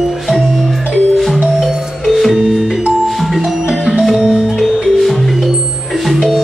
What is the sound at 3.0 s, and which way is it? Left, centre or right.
Music, centre.